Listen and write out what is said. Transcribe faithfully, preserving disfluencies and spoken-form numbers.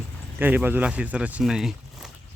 त्याही बाजूला अशीच रचना आहे.